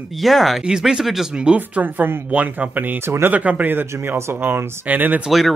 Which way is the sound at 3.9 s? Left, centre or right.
Right.